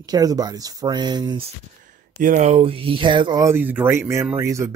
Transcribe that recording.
He cares about his friends. You know, he has all these great memories of